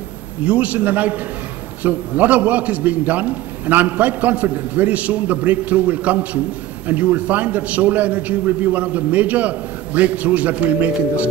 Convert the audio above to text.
Used in the night. So a lot of work is being done, and I'm quite confident very soon the breakthrough will come through, and you will find that solar energy will be one of the major breakthroughs that we'll make in this.